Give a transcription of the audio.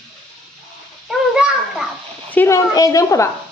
Siru, jem kaba.